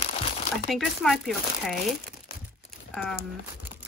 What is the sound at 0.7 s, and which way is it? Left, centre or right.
Speech, centre.